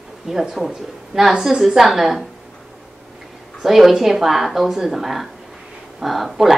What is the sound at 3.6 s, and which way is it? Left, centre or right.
A woman's voice, centre.